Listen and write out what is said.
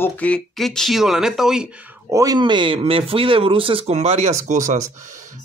Qué chido, la neta, hoy me fui de bruces con varias cosas.